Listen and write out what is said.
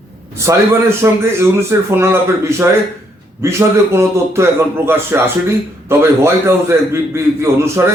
সালিভানের সঙ্গে ইউনূসের ফোনালাপের বিষয়ে বিশদে কোনো তথ্য এখন প্রকাশ্যে আসেনি। তবে হোয়াইট হাউসের এক বিবৃতি অনুসারে